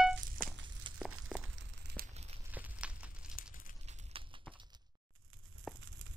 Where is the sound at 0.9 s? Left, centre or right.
Right.